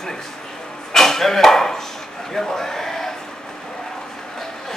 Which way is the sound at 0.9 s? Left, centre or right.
Centre.